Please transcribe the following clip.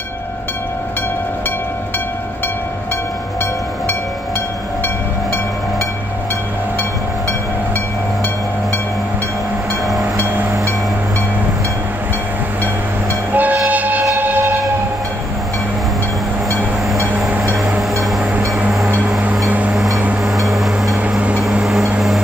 (no speech)